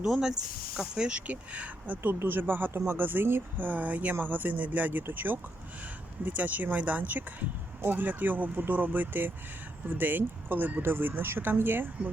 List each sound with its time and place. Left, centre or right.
0.0 s speech: centre; by 2.0 s right
2.0 s speech: right